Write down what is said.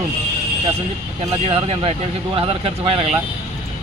शासन जे त्यांना 1,500 देणार आहे, त्यापेक्षा 2,000 खर्च व्हायला लागला.